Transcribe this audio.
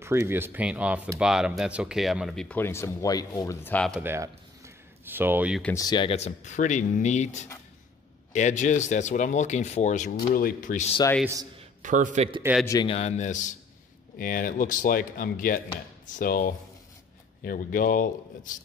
Previous paint off the bottom. That's okay. I'm going to be putting some white over the top of that. So you can see I got some pretty neat edges. That's what I'm looking for, is really precise, perfect edging on this. And it looks like I'm getting it. So here we go. Let's